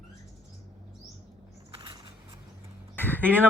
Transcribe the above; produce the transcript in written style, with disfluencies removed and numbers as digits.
ഇനി.